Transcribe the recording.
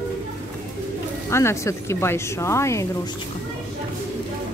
Она все-таки большая игрушечка.